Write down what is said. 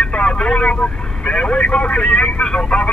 Tantôt, là. Mais oui, je pense qu'il y a rien que nous autres.